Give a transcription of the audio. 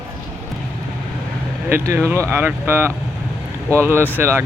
এটি হলো আরেকটা ওয়ারলেসের।